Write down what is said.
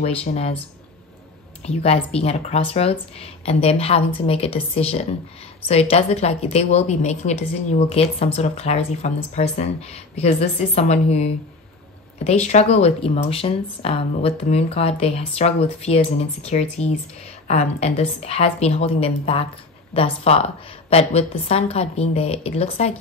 As you guys being at a crossroads and them having to make a decision. So it does look like they will be making a decision. You will get some sort of clarity from this person, because this is someone who they struggle with emotions. With the Moon card, they struggle with fears and insecurities, and this has been holding them back thus far. But with the Sun card being there, it looks like